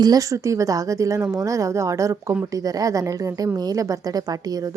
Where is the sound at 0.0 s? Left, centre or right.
Right.